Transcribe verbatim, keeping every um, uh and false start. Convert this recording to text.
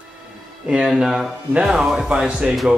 And uh, now if I say go